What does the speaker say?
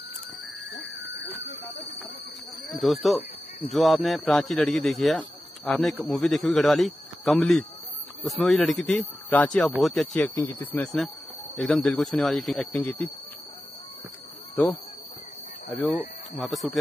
दोस्तों जो आपने प्राची लड़की देखी है, आपने एक मूवी देखी होगी गढ़वाली कमली, उसमें वही लड़की थी प्राची, और बहुत ही अच्छी एक्टिंग की थी इसमें, इसने एकदम दिल को छूने वाली एक्टिंग की थी। तो अभी वो वहाँ पर शूट।